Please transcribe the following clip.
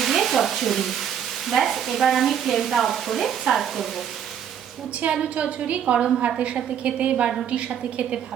দিয়ে চচ্চড়ি। ব্যাস, এবার আমি ফ্লেমটা অফ করে সার্ভ করব। উচ্ছে আলু চচ্চড়ি গরম ভাতের সাথে খেতে বা রুটির সাথে খেতে ভালো।